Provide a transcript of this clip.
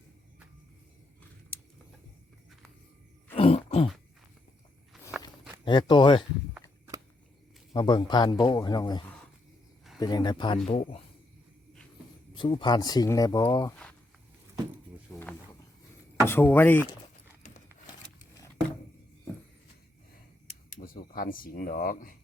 เฮ็ดโตเฮ้ย มาเบิ่งพานโบพี่น้องเอ้ย เป็นยังไงพานโบ สู้พานสิงห์ได้บ่ บ่สู้มันดอก สู้มาอีก บ่สู้พานสิงห์ดอก